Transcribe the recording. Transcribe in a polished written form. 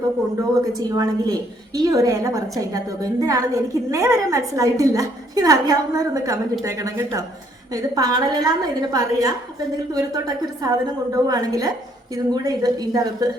കൊണ്ടുപോവുകയൊക്കെ ചെയ്യുവാണെങ്കിലേ ഈ ഒരു ഇല പറിച്ച് അതിന്റെ അകത്ത് വെക്കും. എന്തിനാണെന്ന് എനിക്ക് ഇന്നേ വരെ മനസ്സിലായിട്ടില്ല. ഇതറിയാവുന്നവരൊന്ന് കമന്റ് ഇട്ടേക്കണം കേട്ടോ. ഇത് പാണലിലാന്ന് ഇതിന് പറയാ. അപ്പൊ എന്തെങ്കിലും ദൂരത്തോട്ടൊക്കെ ഒരു സാധനം കൊണ്ടുപോവുകയാണെങ്കിൽ ഇതും കൂടെ ഇതിന്റെ അകത്ത്